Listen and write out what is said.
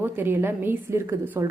தெரியல, மெய் சிலிர்க்குது.